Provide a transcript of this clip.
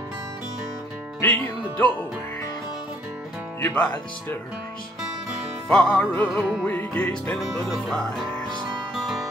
Me in the doorway, you by the stairs. Far away, gaze pen and butterflies.